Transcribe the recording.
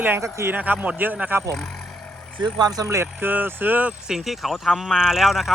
แรงสักทีนะครับ หมดเยอะนะครับผม ซื้อความสำเร็จคือซื้อสิ่งที่เขาทำมาแล้วนะครับ